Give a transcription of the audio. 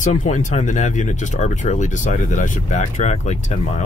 At some point in time, the nav unit just arbitrarily decided that I should backtrack like 10 miles.